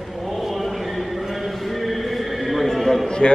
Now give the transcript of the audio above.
Ευλόγησον.